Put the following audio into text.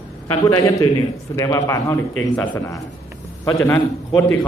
คันผู้ใดเฮ็ดถืกนี่แสดงว่าบ้านเฮานี่เก่งศาสนา เพราะฉะนั้นคนที่เขา